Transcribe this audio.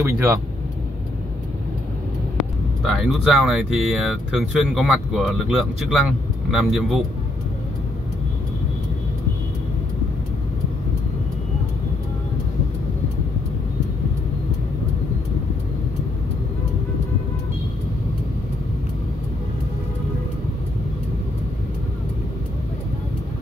Bình thường. Tại nút giao này thì thường xuyên có mặt của lực lượng chức năng làm nhiệm vụ.